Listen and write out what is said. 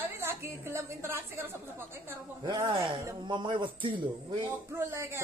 Tapi lagi gelem interaksi karo sapa-sapa karo wong. Heeh, ngomongnya wedi lho. Kuwi Ngobrol ae.